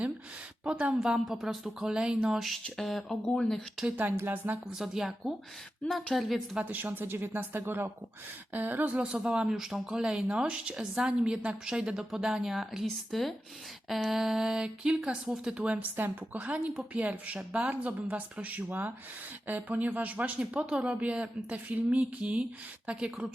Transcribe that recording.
Podam Wam po prostu kolejność ogólnych czytań dla znaków zodiaku na czerwiec 2019 roku. Rozlosowałam już tą kolejność. Zanim jednak przejdę do podania listy, kilka słów tytułem wstępu. Kochani, po pierwsze, bardzo bym Was prosiła, ponieważ właśnie po to robię te filmiki, takie króciutkie,